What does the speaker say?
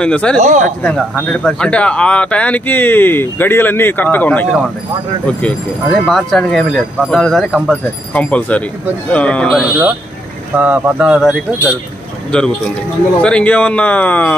Sir ఇది? ఖచ్చితంగా 100%. అంటే ఆ టయానికి గడియలన్నీ కరెక్ట్గా ఉన్నాయి. కరెక్ట్గా ఉంటాయి. ఓకే ఓకే అదే మార్చడానికి ఏమీ లేదు. 14 తారీఖు కంపల్సరీ. కంపల్సరీ ఎట్టి పరిస్థితిలో 14 తారీఖు జరుగుతుంది. సార్ ఇంకేమన్నా?